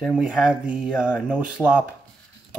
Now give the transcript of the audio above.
Then we have the no slop.